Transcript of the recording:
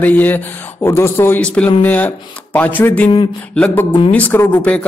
रही है। और दोस्तों इस फिल्म ने पांचवें दिन लगभग 19 करोड़ रुपए का।